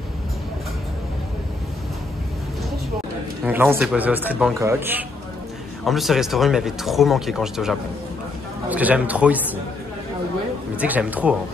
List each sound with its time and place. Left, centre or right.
3.4 s speech: centre
10.8 s speech: centre